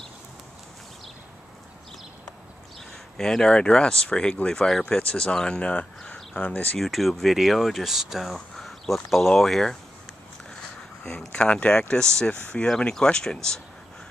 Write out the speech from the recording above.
And our address for Higley Fire Pits is on this YouTube video. Just look below here and contact us if you have any questions.